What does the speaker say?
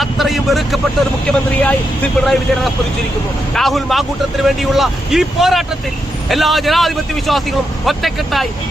അത്രയും വെറുക്കപ്പെട്ട ഒരു മുഖ്യമന്ത്രിയായി ശ്രീ പിണറായി വിജയൻ അധപ്പതിച്ചിരിക്കുന്നു. രാഹുൽ മാങ്കൂട്ടത്തിന് വേണ്ടിയുള്ള ഈ പോരാട്ടത്തിൽ എല്ലാ ജനാധിപത്യ വിശ്വാസികളും ഒറ്റക്കെട്ടായി.